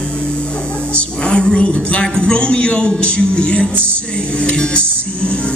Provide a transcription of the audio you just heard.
So I roll up like Romeo, Juliet, say, can you see?